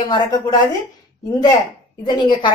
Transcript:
மறக்கக்கூடாது. இதை நீங்கள்.